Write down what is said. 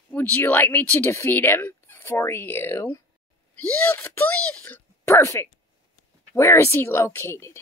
Would you like me to defeat him? For you? Yes, please. Perfect. Where is he located?